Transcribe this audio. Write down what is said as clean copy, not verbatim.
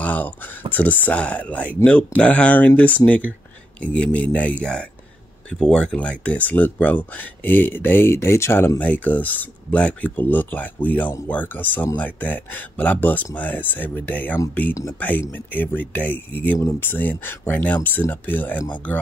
To the side, like, nope, not hiring this nigger. And get me, now you got people working like this. Look, bro, they try to make us black people look like we don't work or something like that. But I bust my ass every day. I'm beating the pavement every day. You get what I'm saying? Right now, I'm sitting up here at my girl.